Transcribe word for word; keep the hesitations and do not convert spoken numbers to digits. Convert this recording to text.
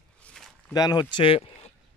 দেন হচ্ছে।